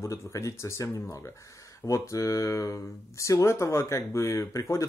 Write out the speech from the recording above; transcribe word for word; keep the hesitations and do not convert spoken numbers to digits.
Будет выходить совсем немного. Вот, э, в силу этого как бы приходится